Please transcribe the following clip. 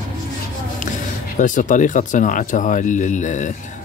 بس طريقة صناعتها هاي.